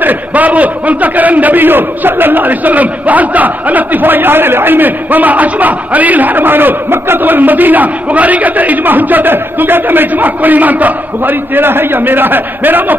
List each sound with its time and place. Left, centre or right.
0.0 s a man's voice: right